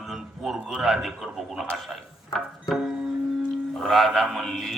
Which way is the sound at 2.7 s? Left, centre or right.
Centre.